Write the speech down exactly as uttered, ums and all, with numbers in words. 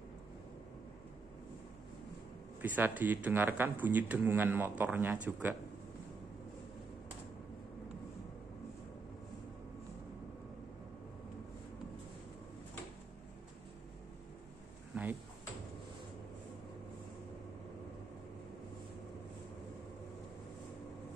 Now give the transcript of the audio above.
Bisa didengarkan bunyi dengungan motornya juga. Naik.